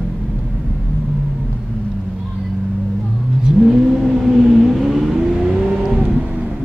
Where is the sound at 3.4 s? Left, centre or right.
Centre.